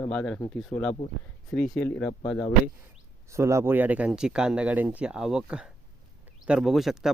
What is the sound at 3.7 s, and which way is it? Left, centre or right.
Speech, right.